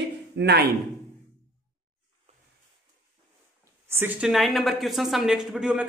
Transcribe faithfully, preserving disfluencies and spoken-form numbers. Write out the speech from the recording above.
Nine. Sixty nine number question हम next video में।